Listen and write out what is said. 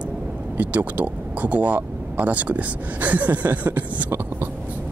言っておくと、ここは足立区です。そう。